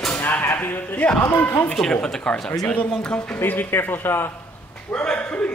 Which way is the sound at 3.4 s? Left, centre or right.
Left.